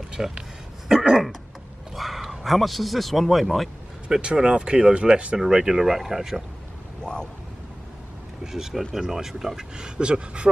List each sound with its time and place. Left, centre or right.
0.1 s a sound: centre
2.0 s a man's voice: centre
4.1 s speech: right
5.9 s speech: centre
7.0 s vehicle: left
8.5 s speech: centre; by 10.5 s right